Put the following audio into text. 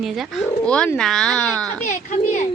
নিয়ে যা। ও না। খাবি।